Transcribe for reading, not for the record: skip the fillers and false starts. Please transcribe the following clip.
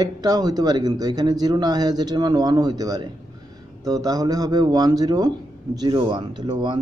একটা হইতে পারে, কিন্তু এখানে জিরো না হয়ে জেটের মান ওয়ানও হইতে পারে। তো তাহলে হবে 1001, তাহলে ওয়ান।